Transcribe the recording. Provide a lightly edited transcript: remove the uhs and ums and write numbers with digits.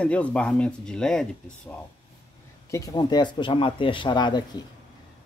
Entendeu os barramentos de LED, pessoal? O que que acontece que eu já matei a charada aqui?